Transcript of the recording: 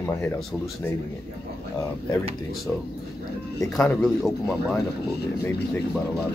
In my head, I was hallucinating it, everything. So it kind of really opened my mind up a little bit. It made me think about a lot of